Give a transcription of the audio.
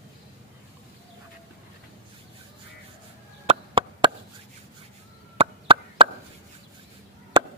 (no speech)